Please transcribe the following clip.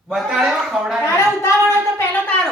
બતાડે ખવડાવે. તારે ઉતાવળ હોય તો પહેલો તારો.